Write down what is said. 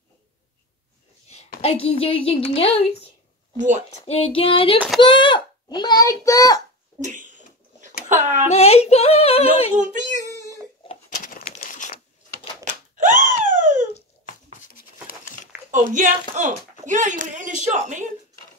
I can show you something else. What? I got a phone. My phone. My phone. No phone for you. Oh yeah? You're not even in the shop, man.